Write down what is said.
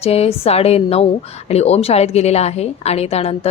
9:30 आणि ओम शाळेत गेलेला आहे आणि त्यानंतर.